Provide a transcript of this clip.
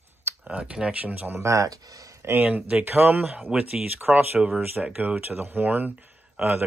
Connections on the back. And they come with these crossovers that go to the horn, the